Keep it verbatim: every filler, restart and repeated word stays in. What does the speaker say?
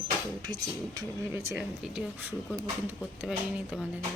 উঠেছি, উঠে ভেবেছিলাম ভিডিও শুরু করবো, কিন্তু করতে পারিনি। তোমাদের।